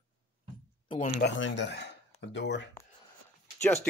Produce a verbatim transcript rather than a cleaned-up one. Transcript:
The one behind the, the door. Just to